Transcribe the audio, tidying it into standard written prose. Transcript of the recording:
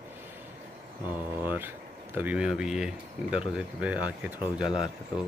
और तभी मैं अभी ये दरवाजे पे आके थोड़ा उजाला आ रहा है तो।